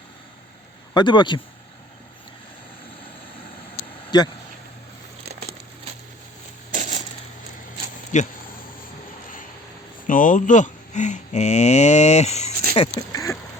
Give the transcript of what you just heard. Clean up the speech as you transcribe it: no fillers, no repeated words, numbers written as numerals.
Hadi bakayım. Gel. Gel. Ne oldu?